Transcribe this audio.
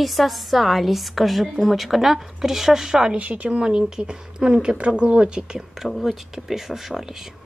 Присосались, скажи, Пумочка, да? Присосались эти маленькие, маленькие проглотики. Проглотики присосались.